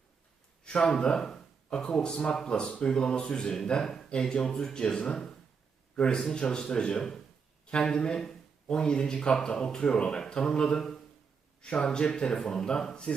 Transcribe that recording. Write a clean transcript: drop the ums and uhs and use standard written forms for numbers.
Şu anda Akuvox Smart Plus uygulaması üzerinden EC33 cihazının rölesini çalıştıracağım. Kendimi 17. katta oturuyor olarak tanımladım. Şu an cep telefonumdan siz